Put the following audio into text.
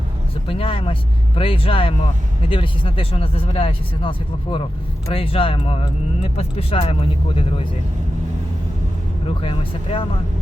Зупиняємось, проїжджаємо, не дивлячись на те, що у нас дозволяючий сигнал світлофору, проїжджаємо, не поспішаємо нікуди, друзі. Рухаємося прямо.